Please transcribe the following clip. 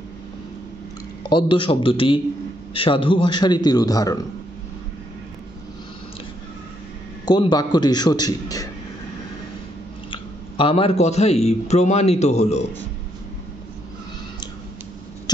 অদ্য শব্দটি সাধু ভাষারীতির উদাহরণ। কোন বাক্যটি সঠিক? আমার কথাই প্রমাণিত হলো।